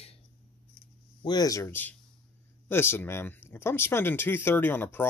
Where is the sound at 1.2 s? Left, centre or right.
Centre.